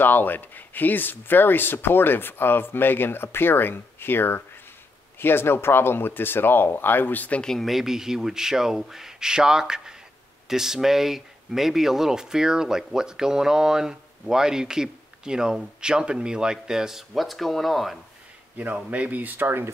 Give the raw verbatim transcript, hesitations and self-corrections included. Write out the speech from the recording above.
Solid. He's very supportive of Megan appearing here. He has no problem with this at all. I was thinking maybe he would show shock, dismay, maybe a little fear, like what's going on? Why do you keep, you know, jumping me like this? What's going on? You know, maybe starting to